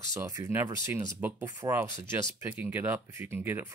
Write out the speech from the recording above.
So if you've never seen this book before, I would suggest picking it up if you can get it.